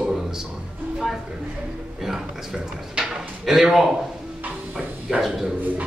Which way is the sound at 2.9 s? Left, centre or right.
Centre.